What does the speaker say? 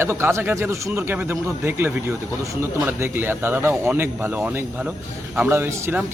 এত কাছাকাছি এত সুন্দর ক্যাফে তোমরা তো দেখলে ভিডিওতে, কত সুন্দর তোমরা দেখলে। আর দাদাটাও অনেক ভালো, অনেক ভালো। আমরাও এসেছিলাম।